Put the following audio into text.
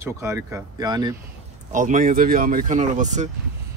Çok harika. Yani Almanya'da bir Amerikan arabası.